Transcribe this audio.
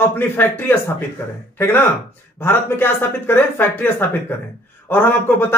अपनी फैक्ट्री स्थापित करें, ठीक ना। भारत में क्या स्थापित करें? फैक्ट्री स्थापित करें। और हम आपको बता